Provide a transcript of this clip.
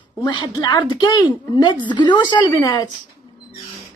وما حد العرض كاين، ما تزقلوش البنات.